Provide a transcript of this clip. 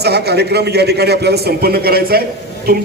हा कार्यक्रम या ठिकाणी आपल्याला संपन्न करायचा आहे.